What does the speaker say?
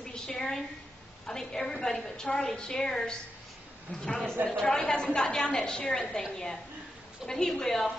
Be sharing. I think everybody but Charlie shares. Charlie hasn't got down that sharing thing yet, but he will.